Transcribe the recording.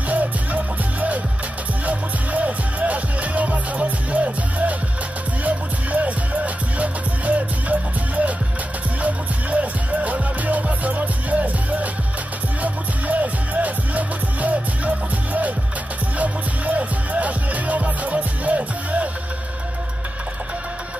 Tuer pour tuer, tuer pour tuer, ma chérie, on va seulement tuer. Tuer pour tuer, tuer pour tuer, tuer pour tuer, tuer pour tuer, mon ami, on va seulement tuer. Tuer pour tuer, tuer pour tuer, tuer pour tuer, tuer pour tuer, ma chérie, on va seulement tuer.